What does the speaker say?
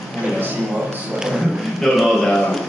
Maybe 6 mois. Don't know that.